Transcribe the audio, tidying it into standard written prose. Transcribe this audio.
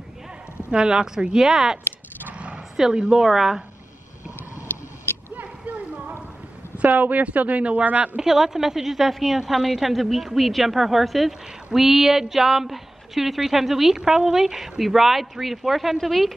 Not an oxer yet. Silly Laura. Yeah, silly Mom. So we are still doing the warm-up. I get lots of messages asking us how many times a week we jump our horses. We jump 2 to 3 times a week, probably. We ride 3 to 4 times a week.